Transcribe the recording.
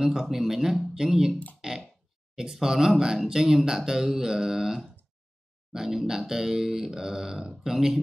នឹងខុសគ្នាមិញណា។អញ្ចឹងយើង export មកបាទអញ្ចឹងខ្ញុំដាក់ទៅបាទខ្ញុំដាក់ទៅក្នុងនេះ។